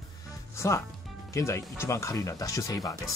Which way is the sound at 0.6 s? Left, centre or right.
Centre.